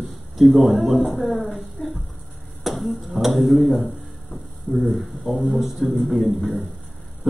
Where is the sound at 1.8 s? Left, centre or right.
Left.